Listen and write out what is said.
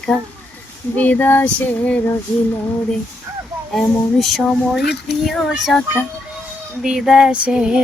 বিদেশে রহিল রে, এমন সময় প্রিয় সখা বিদেশে।